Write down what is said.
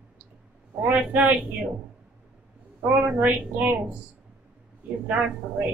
I want to thank you for all the great things you've done for me.